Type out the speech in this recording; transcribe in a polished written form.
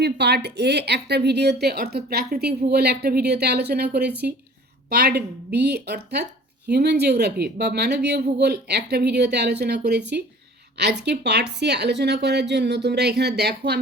Part এ একটা ভিডিওতে, অর্থাৎ প্রাকৃতিক ভূগোল একটা ভিডিওতে আলোচনা করেছি। পার্ট বি অর্থাৎ হিউম্যান জিওগ্রাফি বা মানবীয় ভূগোল একটা ভিডিওতে আলোচনা করেছি। আজকে পার্ট সি আলোচনা করার জন্য তোমরা এখানে দেখো, আমি।